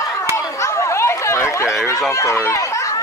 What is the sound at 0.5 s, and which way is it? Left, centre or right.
Chatter, left.